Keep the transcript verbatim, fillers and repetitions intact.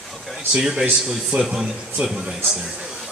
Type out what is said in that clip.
Okay, so you're basically flipping, flipping baits there.